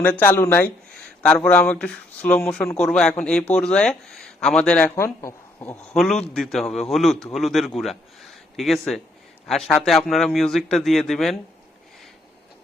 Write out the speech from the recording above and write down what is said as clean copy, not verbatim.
চালু নাই, তারপরে আমি একটু স্লো মোশন করব। এখন এই পর্যায়ে আমাদের এখন হলুদ দিতে হবে, হলুদের গুঁড়া, ঠিক আছে। আর সাথে আপনারা মিউজিকটা দিয়ে দিবেন।